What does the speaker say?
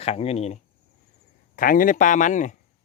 ขังอยู่นี่นี่ ขังอยู่ในป่ามันนี่